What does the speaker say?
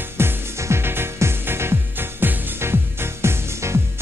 (no speech)